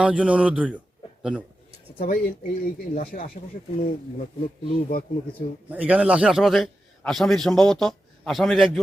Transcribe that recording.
জন্য অনুরোধ রইল। ধন্যবাদ। আচ্ছা ভাই, এই লাশের আশেপাশে কোনো ক্লু বা কোনো কিছু? এখানে লাশের আশেপাশে আসামির সম্ভবত আসামির একজন।